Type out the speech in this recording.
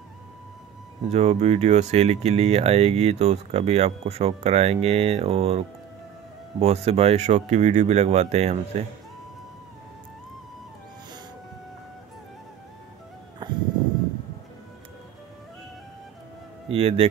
जो video cell के लिए आएगी तो उसका भी आपको शौक़ कराएंगे। और बहुत से भाई शौक़ की वीडियो भी लगवाते हैं हमसे। ये देख।